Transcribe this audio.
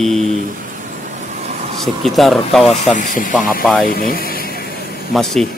Di sekitar kawasan Simpang Apa ini masih